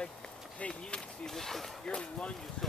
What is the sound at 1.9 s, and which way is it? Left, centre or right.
Speech, left.